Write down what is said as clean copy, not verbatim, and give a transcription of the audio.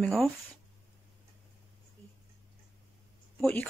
Off. What you